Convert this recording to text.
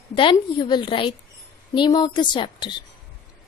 Then you will write name of the chapter.